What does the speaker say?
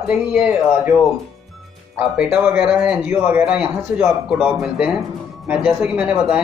रही ये जो पेटा वगैरह है, एनजीओ वगैरह, यहाँ से जो आपको डॉग मिलते हैं, मैं जैसे कि मैंने बताया।